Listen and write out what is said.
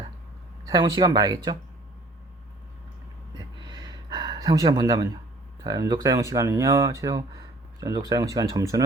사용 시간 봐야겠죠? 네. 사용 시간 본다면요. 자, 연속 사용 시간은요. 최소 연속 사용 시간 점수는